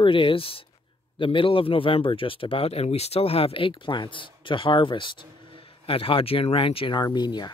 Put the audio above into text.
Here it is, the middle of November just about, and we still have eggplants to harvest at Hajian Ranch in Armenia.